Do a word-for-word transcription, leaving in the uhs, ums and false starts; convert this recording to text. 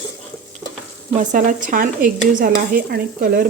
मसाला छान एकजीव झाला आहे आणि कलर.